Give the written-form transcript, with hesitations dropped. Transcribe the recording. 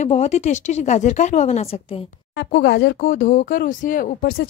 बहुत ही टेस्टी गाजर का हलवा बना सकते हैं। आपको गाजर को धोकर उसे ऊपर से।